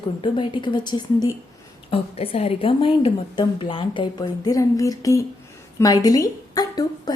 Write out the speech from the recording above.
కుంటూ బయటికి వచ్చేసింది. ఒక్కసారిగా మైండ్ మొత్తం బ్లాంక్ అయిపోయింది రణ్వీర్కి. మైథిలి అంటూ.